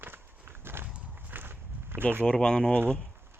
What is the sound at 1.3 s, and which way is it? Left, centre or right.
Walk, right.